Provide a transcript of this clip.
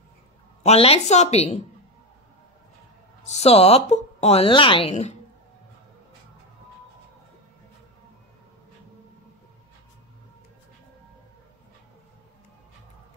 Online shopping. Shop online.